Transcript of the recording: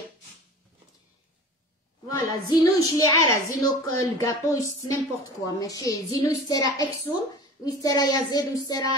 Voilà, Zino ur yecliɛ ara, Zino lgaṭu isett n'importe quoi, mačči Zino yessara aksum, ur yessara ayaziḍ, ur yessara.